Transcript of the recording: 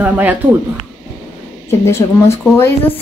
Vai molhar tudo. Aqui eu deixo algumas coisas.